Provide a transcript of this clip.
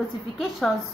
Notifications.